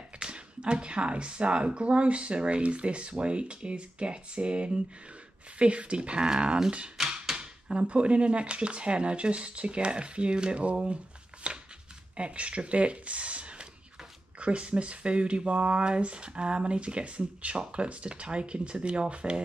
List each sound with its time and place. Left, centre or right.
0.3 s speech: right
7.0 s a sound: right
7.7 s speech: right
10.6 s speech: right
11.4 s chopping: right
12.2 s speech: right